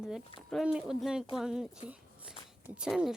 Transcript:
Дверь, кроме одной комнаты. Це не.